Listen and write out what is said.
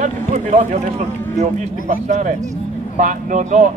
Altri due piloti adesso li ho visti passare, ma non ho